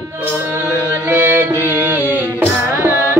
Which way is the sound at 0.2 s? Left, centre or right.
Right.